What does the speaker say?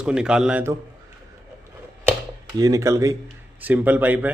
इसको निकालना है तो ये निकल गई, सिंपल पाइप है।